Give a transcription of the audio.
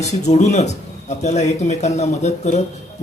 जोडूनच आपल्याला एकमेकांना मदत करत.